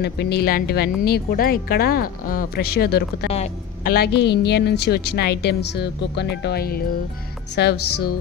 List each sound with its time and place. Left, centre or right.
0.0 s speech: left
3.3 s speech: left
3.9 s speech: left